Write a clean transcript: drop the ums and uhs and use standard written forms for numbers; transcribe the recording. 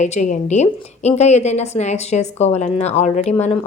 చేయండి. ఇంకా ఏదైనా స్నాక్స్ చేసుకోవాలన్నా ఆల్రెడీ మనం